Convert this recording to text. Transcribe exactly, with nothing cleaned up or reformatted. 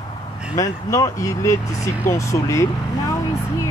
Maintenant, il est ici consolé. Now he's here.